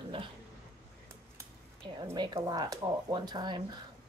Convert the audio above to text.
And make a lot all at one time.